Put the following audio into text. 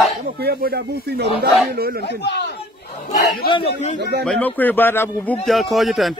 Makuei abɔ̈ da buk thiëc nɔn run ka bï looi lon kën. Bɛ̈ny Makuei bä dap ku buk jäl kɔ̈ɔ̈c ëtɛ̈n.